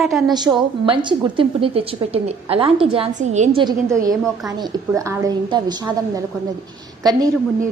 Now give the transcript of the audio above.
అన్న షో మంచి గుర్తింపుని తెచ్చిపెట్టింది. అలాంటి ఝాన్సీ ఏం జరిగిందో ఏమో కానీ ఇప్పుడు ఆవిడ ఇంట విషాదం నెలకొన్నది. కన్నీరు మున్నీరు.